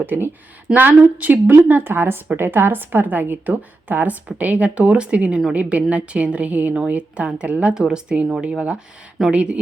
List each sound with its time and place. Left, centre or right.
0.0 s a woman's voice: right; by 8.3 s centre
9.3 s speech: centre